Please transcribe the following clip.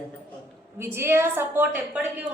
విజయ support ఎప్పటికీ.